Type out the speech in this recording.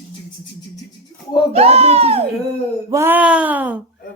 ఓ, bag వచ్చేసింది. Wow.